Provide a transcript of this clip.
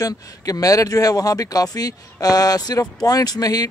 कि मेरिट जो है वहाँ भी काफ़ी सिर्फ पॉइंट्स में ही।